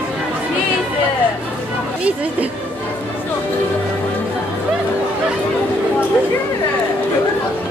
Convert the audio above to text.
ピース。ピースしてる。